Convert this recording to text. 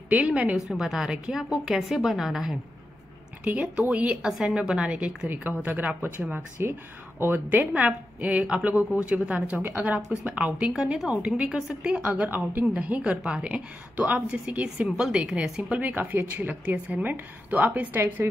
Detail मैंने उसमें बता रखी है आपको कैसे बनाना है, ठीक है। तो ये असाइनमेंट बनाने का एक तरीका होता है अगर आपको अच्छे मार्क्स चाहिए। और then मैं आप लोगों को कुछ बताना चाहूँगी, अगर आपको इसमें आउटिंग करनी है तो आउटिंग भी कर सकते हैं, अगर आउटिंग नहीं कर पा रहे हैं तो आप जैसे कि सिंपल देख रहे हैं, सिंपल भी काफ़ी अच्छी लगती है असाइनमेंट, तो आप इस टाइप से भी।